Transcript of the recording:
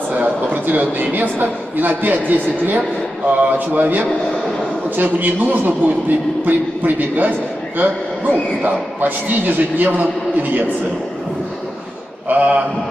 В определенное место, и на 5-10 лет человеку не нужно будет прибегать к, ну, там, почти ежедневным инъекциям.